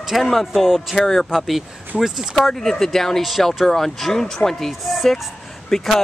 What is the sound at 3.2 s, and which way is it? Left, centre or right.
Speech, centre.